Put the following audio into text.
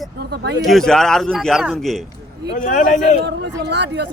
কি হয়েছে? আর আরেকজন কি? আরেকজন কি? লাঠি।